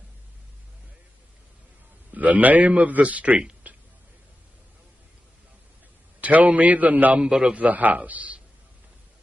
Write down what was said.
The name of the street. Tell me the number of the house.